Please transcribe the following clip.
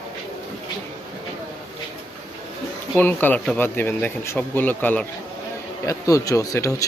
কোন কালারটা বাদ দিবেন, দেখেন সবগুলো কালার এত জোস। এটা হচ্ছে।